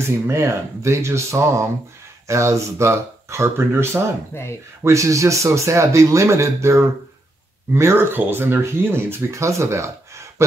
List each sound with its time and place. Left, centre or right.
0.3 s speech: right
4.3 s speech: left
4.8 s speech: right